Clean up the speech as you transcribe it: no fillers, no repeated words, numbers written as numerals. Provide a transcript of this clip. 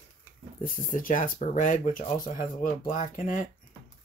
This is the Jasper Red, which also has a little black in it.